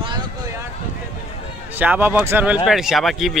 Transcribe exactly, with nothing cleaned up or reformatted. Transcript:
Shaba boxer well played, Shaba keep.